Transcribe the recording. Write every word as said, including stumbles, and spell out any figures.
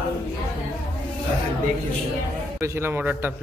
করেছিলাম অর্ডারটা।